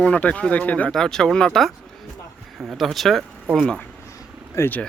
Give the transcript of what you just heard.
ওড়নাটা একটু দেখিয়ে দেন। এটা হচ্ছে ওড়নাটা, হ্যাঁ এটা হচ্ছে ওড়না, এই যে।